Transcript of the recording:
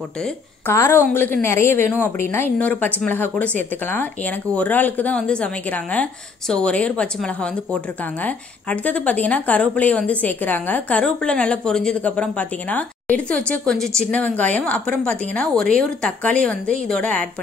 போட்டு. காரம் உங்களுக்கு நிறைய வேணும் அப்படின்னா இன்னொரு பச்சை மிளகாய் கூட சேர்த்துக்கலாம். எனக்கு ஒரு ஆளுக்கு தான் வந்து சமைக்கிறாங்க. ஸோ ஒரே ஒரு பச்சை மிளகாய் வந்து போட்டிருக்காங்க. அடுத்தது பார்த்தீங்கன்னா கருவேப்பிலையை வந்து சேர்க்குறாங்க. கருவேப்பிலை நல்லா பொரிஞ்சதுக்கப்புறம் பார்த்தீங்கன்னா எடுத்து வச்ச கொஞ்சம் சின்ன வெங்காயம், அப்புறம் பார்த்தீங்கன்னா ஒரே ஒரு தக்காளியை வந்து இதோட ஆட்